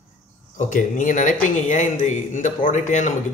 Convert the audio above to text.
okay, நீங்கள் நினைப்பீங்க ஏன் இந்த ப்ராடக்ட் ஏன் நமக்கு